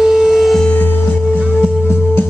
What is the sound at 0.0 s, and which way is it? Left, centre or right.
Music, centre.